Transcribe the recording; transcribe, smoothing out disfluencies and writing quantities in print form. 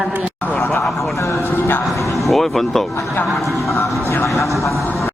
โอ้ยฝนตก อธิการบดีมหาวิทยาลัยราชภัฏ